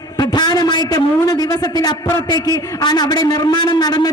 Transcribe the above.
പ്രധാനമായിട്ട് 3 ദിവസത്തിലപ്പുറത്തേക്ക് ആണ് അവിടെ നിർമ്മാണം നടന്നത്.